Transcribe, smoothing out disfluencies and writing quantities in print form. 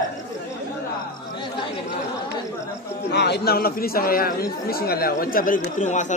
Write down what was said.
ಇದನ್ನ ஃபினிஷிங் அல்ல வச்ச பிறகு குத்துரும் வாசம்.